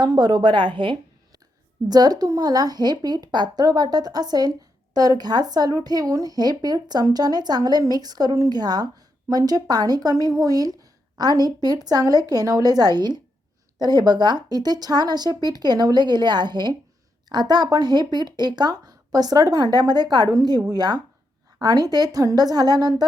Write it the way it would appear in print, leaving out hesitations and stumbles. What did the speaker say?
बरोबर आहे. जर तुम्हाला हे पीठ पातळ वाटत असेल तर गॅस चालू ठेवून हे पीठ चमच्याने चांगले मिक्स करून घ्या, म्हणजे पाणी कमी होईल आणि पीठ चांगले केनवले जाईल. तर हे बघा, इथे छान असे पीठ केनवले गेले आहे. आता आपण हे पीठ एका पसरट भांड्यामध्ये काढून घेऊया आणि ते थंड झाल्यानंतर.